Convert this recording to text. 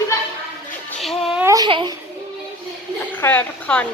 โอเค โอเคทุกคน